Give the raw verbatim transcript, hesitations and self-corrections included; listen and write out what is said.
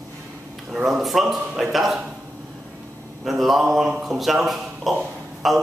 And around the front, like that. And then the long one comes out, up, out.